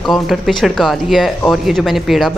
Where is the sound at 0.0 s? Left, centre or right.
Centre.